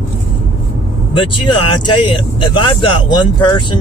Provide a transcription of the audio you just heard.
But, you know, I tell you, if I've got one person